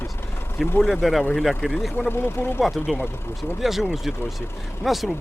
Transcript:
Тим більше дерева, гіляки, їх можна було порубати вдома, допустимо. От я живу в Світосі, у нас.